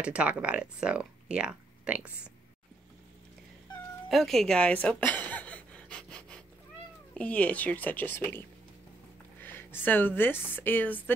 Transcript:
To talk about it, so yeah, thanks. Okay guys, oh yes, you're such a sweetie. So this is the